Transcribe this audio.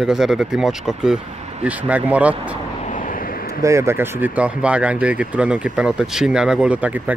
Még az eredeti macskakő is megmaradt. De érdekes, hogy itt a vágány végét tulajdonképpen ott egy sínnel megoldották, itt meg.